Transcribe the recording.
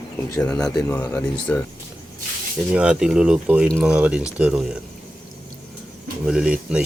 Umpisa na natin mga kadinster. Yan yung ating lulutuin mga kadinster. O yan. Maliliit na.